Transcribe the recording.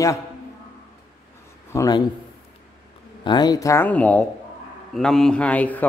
Nha. Hôm nay đấy, tháng 1 năm 20.